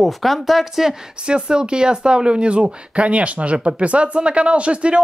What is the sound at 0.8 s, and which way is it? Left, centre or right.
Speech, centre.